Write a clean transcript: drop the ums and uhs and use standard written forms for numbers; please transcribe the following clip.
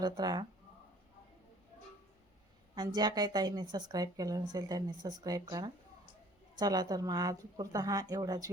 करत राहा आणि ज्या काही ताईने सबस्क्राईब केलं नसेल त्यांनी सबस्क्राईब करा. चला तर मग आज पुरता हा एवढाच.